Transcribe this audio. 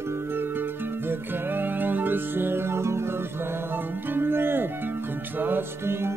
The carousel goes round and round, contrasting.